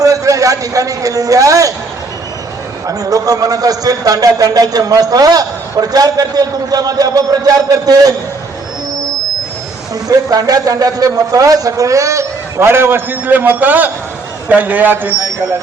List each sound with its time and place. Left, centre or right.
0.0 s a sound: right
2.8 s a man's voice: right
9.9 s a man's voice: right